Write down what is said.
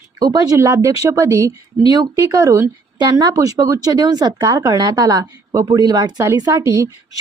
उपजिल्हाध्यक्षपदी नियुक्ती करून त्यांना पुष्पगुच्छ देऊन सत्कार करण्यात आला व पुढील वाटचालीसाठी.